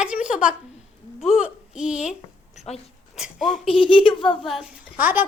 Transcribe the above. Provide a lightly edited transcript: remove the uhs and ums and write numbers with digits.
Hacı Miso bak bu iyi. Ay. O iyi baba. Ha bak.